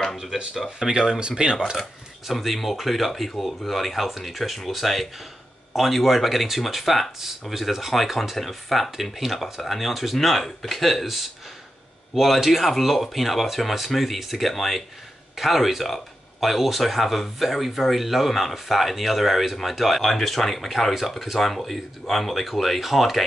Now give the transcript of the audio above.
Grams of this stuff. Let me go in with some peanut butter. Some of the more clued up people regarding health and nutrition will say, aren't you worried about getting too much fats? Obviously there's a high content of fat in peanut butter, and the answer is no, because while I do have a lot of peanut butter in my smoothies to get my calories up, I also have a very, very low amount of fat in the other areas of my diet. I'm just trying to get my calories up because I'm what they call a hard gainer.